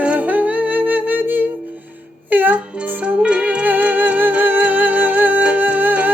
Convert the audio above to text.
Jak całuję.